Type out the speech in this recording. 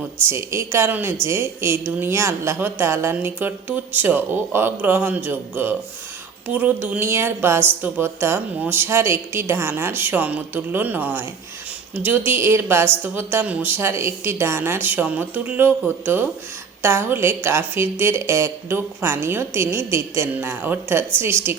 হচ্ছে এই কারণে যে এই দুনিয়া আল্লাহ তাআলার নিকট তুচ্ছ ও অগ্রহণযোগ্য। পুরো দুনিয়ার বাস্তবতা মশার একটি ডানার সমতুল্য নয়। যদি এর বাস্তবতা মশার একটি ডানার সমতুল্য হতো, তাহলে কাফিরদের এক ঢোক পানিও তিনি দিতেন না, অর্থাৎ সৃষ্টি।